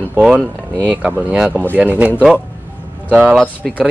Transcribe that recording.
Handphone. Ini kabelnya, kemudian ini untuk ke loudspeaker.